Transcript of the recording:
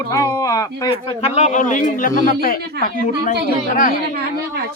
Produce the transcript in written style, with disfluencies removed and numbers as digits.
เอาไปคัดลอกเอาลิงก์แล้วก็มาแปะปักหมุดใน จะอยู่ คลิปก็ได้ ตรงนี้นะคะนี่ค่ะ